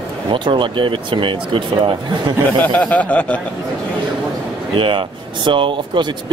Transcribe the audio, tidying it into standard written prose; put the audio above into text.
Motorola gave it to me, it's good for that. Yeah, so of course it's